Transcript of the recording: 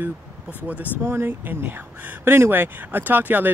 Before this morning and now. But anyway, I'll talk to y'all later.